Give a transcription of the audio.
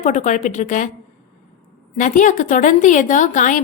போட்டு குழப்பிட்டு இருக்க? நதியாக்கு தொடர்ந்து ஏதோ காயம்.